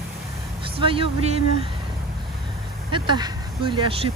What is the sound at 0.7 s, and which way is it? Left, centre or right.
Speech, centre.